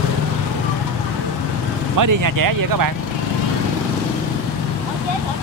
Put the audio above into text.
Mới đi nhà trẻ về các bạn.